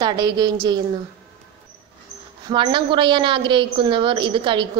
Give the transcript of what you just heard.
തടയുകയും ചെയ്യുന്നു. വണ്ണം കുറയാൻ ആഗ്രഹിക്കുന്നവർ ഇത് കഴിക്കുന്നത്.